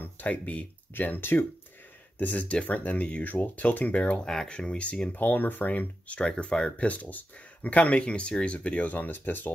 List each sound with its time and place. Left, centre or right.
0.0 s speech: left
5.1 s speech: left
6.9 s speech: left